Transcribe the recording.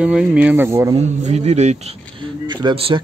A emenda agora, não vi direito. Acho que deve ser.